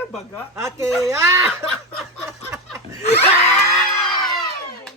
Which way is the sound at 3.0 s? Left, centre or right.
Left.